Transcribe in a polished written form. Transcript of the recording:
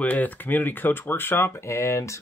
With Community Coach Workshop, and